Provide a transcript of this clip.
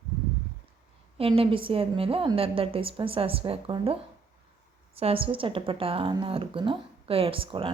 ಎಣ್ಣೆ ಬಿಸಿ ಆದಮೇಲೆ ಒಂದು ಅರ್ಧ ಟೀ ಸ್ಪೂನ್ ಸಾಸಿವೆ ಹಾಕ್ಕೊಂಡು ಸಾಸಿವೆ ಚಟಪಟ ಅನ್ನೋವರೆಗೂ ಕೈ ಆಡಿಸ್ಕೊಳ್ಳೋಣ.